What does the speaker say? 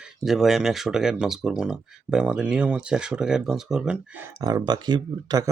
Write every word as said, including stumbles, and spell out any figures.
যে ভাই আমি একশো টাকা অ্যাডভান্স করবো না। ভাই আমাদের নিয়ম হচ্ছে একশো টাকা অ্যাডভান্স করবেন আর বাকি টাকা।